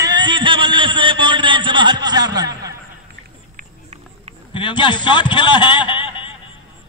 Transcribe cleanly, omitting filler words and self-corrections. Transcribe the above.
सीधे बल्ले से बाउंड्री लाइन से बाहर 4 रन। क्या शॉट खेला है।